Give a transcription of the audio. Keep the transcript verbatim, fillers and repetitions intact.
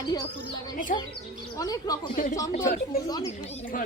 Dahlia ফুল লাগাইছে, অনেক রকমের চন্দন ফুল, অনেক রকমের।